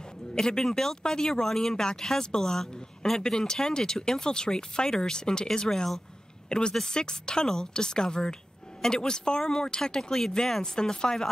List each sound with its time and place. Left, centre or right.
0.3 s speech: centre